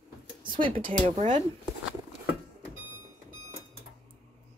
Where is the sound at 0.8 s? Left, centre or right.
Right.